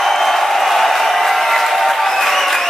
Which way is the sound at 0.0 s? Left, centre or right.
Centre.